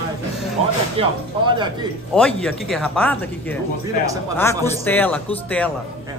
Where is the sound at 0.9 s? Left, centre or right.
Centre.